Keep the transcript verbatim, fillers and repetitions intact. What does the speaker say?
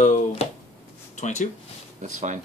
So, twenty-two? That's fine.